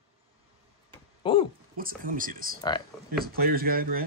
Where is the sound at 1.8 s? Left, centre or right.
Centre.